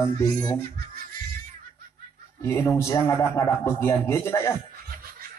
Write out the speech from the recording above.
Bingung. Ieu indung sia ngadak-ngadak begian kieu cenah ya.